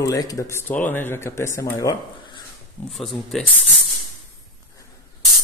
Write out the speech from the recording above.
O leque da pistola, né, já que a peça é maior. Vamos fazer um teste.